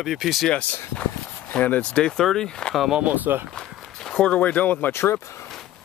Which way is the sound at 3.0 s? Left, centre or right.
Right.